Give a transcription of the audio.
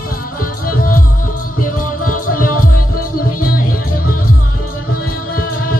તારા જેવો તેરો ના મળ્યો હોય તો દુનિયા હેડવા માર્ગ ના.